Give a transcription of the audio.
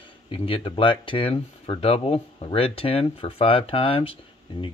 You can get the black 10 for double, a red 10 for 5 times, and you